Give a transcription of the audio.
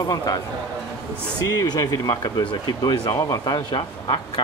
Vantagem. Se o Joinville marca 2 aqui, 2-1, a vantagem já acaba.